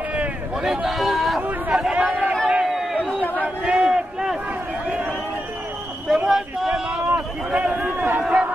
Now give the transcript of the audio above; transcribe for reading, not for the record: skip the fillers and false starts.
¡De vuelta!